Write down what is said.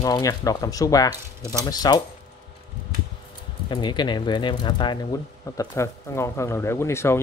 Ngon nha, đọt tầm số 3 là 3m6. Em nghĩ cái này về anh em hạ tay anh em quýnh nó tịch hơn, nó ngon hơn là để quýnh ISO.